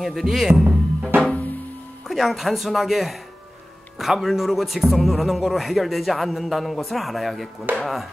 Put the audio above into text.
애들이 그냥 단순하게 감을 누르고 직성 누르는 거로 해결되지 않는다는 것을 알아야겠구나.